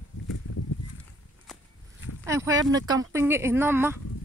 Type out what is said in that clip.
Anh khoe em nơi camping ấy nom mà.